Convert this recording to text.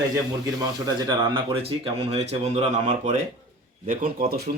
এই যে মুরগির মাংসটা যেটা রান্না করেছি কেমন হয়েছে বন্ধুরা নামার পরে দেখুন কত সুন্দর।